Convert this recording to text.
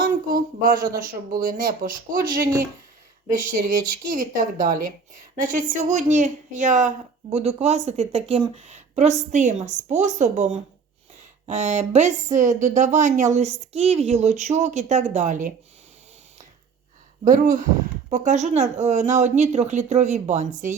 Банку, бажано, щоб були не пошкоджені, без черв'ячків і так далі. Значить, сьогодні я буду квасити таким простим способом, без додавання листків, гілочок і так далі. Беру, покажу на одній трьохлітровій банці.